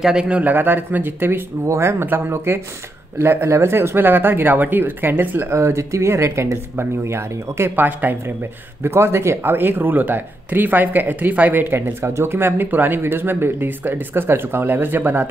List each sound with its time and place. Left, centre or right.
0.0 s speech: centre; by 1.4 s right
1.7 s speech: right
5.5 s speech: right
7.7 s speech: right
8.8 s speech: right
11.6 s speech: right